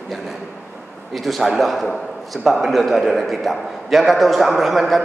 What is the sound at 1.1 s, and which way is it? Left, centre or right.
A man's voice, centre.